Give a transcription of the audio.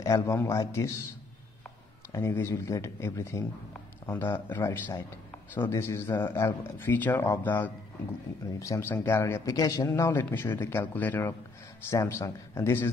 Album like this, and you guys will get everything on the right side. So this is the feature of the Samsung Gallery application. Now let me show you the calculator of Samsung, and this is